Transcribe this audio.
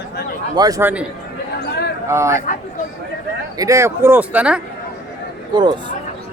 বয়স হয়নি। এটা ক্রোস, তাই না? ক্রোস।